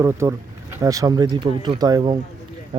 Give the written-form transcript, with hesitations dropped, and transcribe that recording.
উত্তরোত্তর সমৃদ্ধি, পবিত্রতা এবং।